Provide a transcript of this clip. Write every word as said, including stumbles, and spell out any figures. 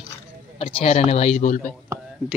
और छह रन है भाई इस बॉल पे।